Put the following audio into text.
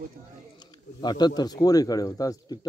78 سکور یې کړی و. تاسو ټیک.